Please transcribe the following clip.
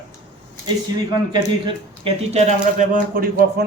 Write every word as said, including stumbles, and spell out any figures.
এই silicon catheter আমরা ব্যবহার করি কখন?